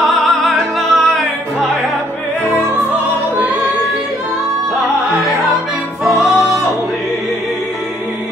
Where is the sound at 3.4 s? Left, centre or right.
Right.